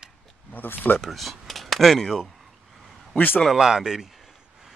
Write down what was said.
Mother flippers. Anywho, we still in line, baby.